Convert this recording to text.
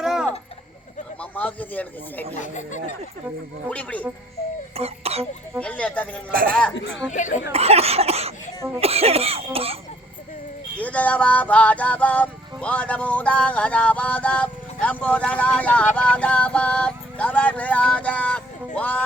அம்மாக்குது எனக்கு சரி. புடி புடி எள்ளு எடுத்தாந்துக்கிறீங்களா? இதயபா பாதபம் போதபோதாகதாபாதம் சம்போதராய பாதபம் சமர்ப்பியாத.